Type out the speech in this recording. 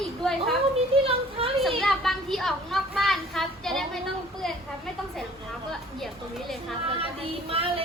อีกด้วยครับ โอ้มีที่รองเท้าอีก สำหรับบางทีออกนอกบ้านครับ จะได้ไม่ต้องเปื้อนครับ ไม่ต้องใส่รองเท้าก็เหยียบตรงนี้เลยครับแล้วก็ ดีมากเลย